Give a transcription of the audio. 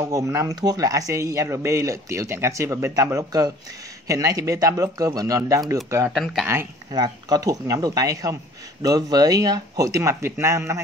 Gồm 5 thuốc là ACEI, ARB, lợi tiểu, chẹn canxi và beta blocker. Hiện nay thì beta blocker vẫn còn đang được tranh cãi là có thuộc nhóm đầu tay hay không. Đối với Hội Tim mạch Việt Nam năm.